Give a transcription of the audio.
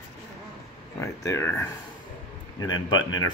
Right there. And then button interface.